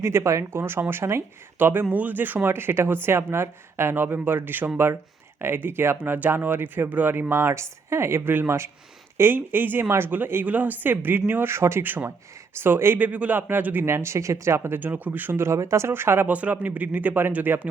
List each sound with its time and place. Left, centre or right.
0.0 s speech: right
13.8 s speech: right